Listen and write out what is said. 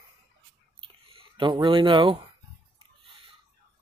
Don't really know.